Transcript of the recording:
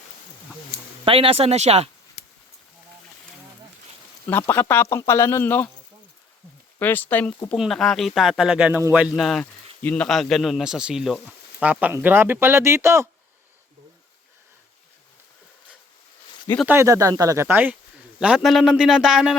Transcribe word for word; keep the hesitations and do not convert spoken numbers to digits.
Tay, nasa na siya? Napakatapang pala nun, no? First time ko pong nakakita talaga ng wild na yung nakaganon nasa silo. Tapang. Grabe pala dito. Dito tayo dadaan talaga, tay. Lahat na lang ng dinadaanan.